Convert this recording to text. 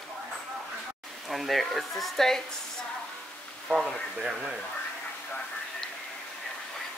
And there is the steaks. Fogging up the damn lens.